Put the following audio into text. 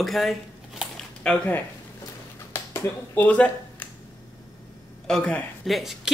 Okay? Okay. What was that? Okay. Let's